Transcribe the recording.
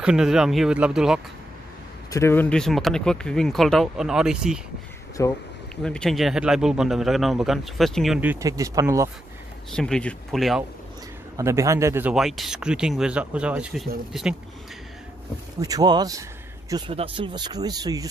I'm here with Labidul Haq. Today we're going to do some mechanic work. We've been called out on RAC, so we're going to be changing a headlight bulb on the Renault Megane. So first thing you're going to do, take this panel off. Simply just pull it out, and then behind there there's a white screw thing. Where's that white screw thing? This thing, which was just where that silver screw is. So you just